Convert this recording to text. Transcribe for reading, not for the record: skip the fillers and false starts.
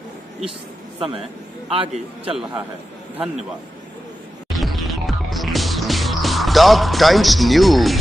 इस समय आगे चल रहा है। धन्यवाद। Top Times News.